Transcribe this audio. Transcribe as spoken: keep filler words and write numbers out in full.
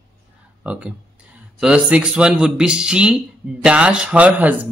Okay. So the sixth one would be she dash her husband.